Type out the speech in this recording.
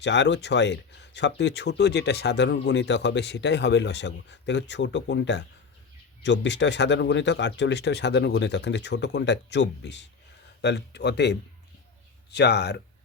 4 ও 6-এর সবথেকে ছোটো যেটা সাধারণ গুণিতক হবে সেটাই হবে লসাগু। দেখো ছোটো কোনটা? 24টাও সাধারণ গুণিতক, 48টাও সাধারণ গুণিতক, কিন্তু ছোটো কোনটা? 24। তাহলে অতএব 4।